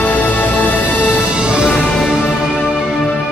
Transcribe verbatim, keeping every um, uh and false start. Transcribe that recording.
(no speech)